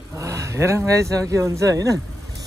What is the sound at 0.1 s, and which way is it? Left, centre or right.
Speech, centre.